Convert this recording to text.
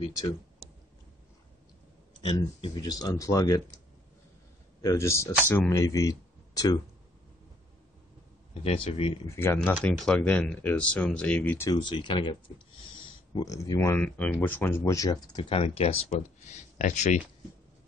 AV2. And if you just unplug it, it'll just assume AV2. Okay, so if you got nothing plugged in, it assumes AV2. So you kind of get to, if you want, I mean, which one's which, you have to kind of guess. But actually,